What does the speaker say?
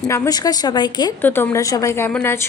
নমস্কার সবাইকে। তো তোমরা সবাই কেমন আছো?